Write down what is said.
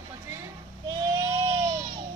પછી?